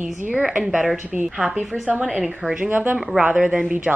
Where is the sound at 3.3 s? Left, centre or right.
Centre.